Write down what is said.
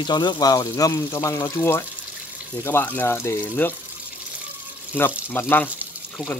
Cho nước vào để ngâm cho măng nó chua ấy thì các bạn để nước ngập mặt măng, không cần.